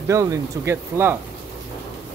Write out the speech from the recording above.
Building to get flood.